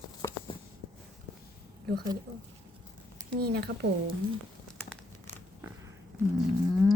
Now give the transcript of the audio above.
ดูเขาอยู่ นี่นะครับผม